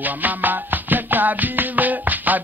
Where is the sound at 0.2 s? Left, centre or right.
Right.